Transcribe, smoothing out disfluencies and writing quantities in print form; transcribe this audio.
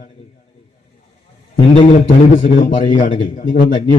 എന്തെങ്കിലും തെളിവ് സഹിതം പറയുകയാണെങ്കിൽ നിങ്ങളൊന്ന് അന്വേഷിക്കും.